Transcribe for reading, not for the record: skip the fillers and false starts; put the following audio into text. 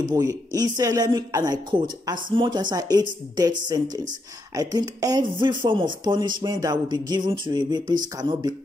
He said, let me, and I quote, "As much as I hate death sentence, I think every form of punishment that will be given to a rapist cannot be